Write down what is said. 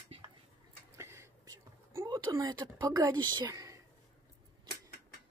Вот оно, это погадище.